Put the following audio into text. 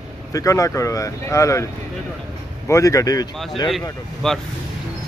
فکر نہ کرو ہے۔ اے لو جی۔ بہت جی گڈی وچ۔ ماسٹر جی، برف۔